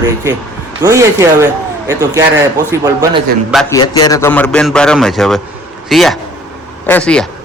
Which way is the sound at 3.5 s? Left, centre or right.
Centre.